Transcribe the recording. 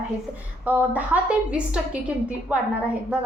आहेत. 10 ते 20% किमती वाढणार आहेत. बघा.